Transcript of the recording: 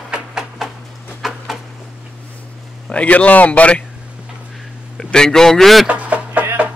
How you get along, buddy? Everything going good? Yeah.